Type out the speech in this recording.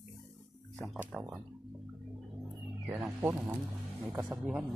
Isang katawan. Yan ang puno mangga. May kasabihan.